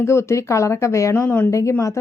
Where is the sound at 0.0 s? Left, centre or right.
Left.